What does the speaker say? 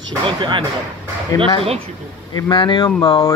手动去按这个，要手动取出。 In manual mode.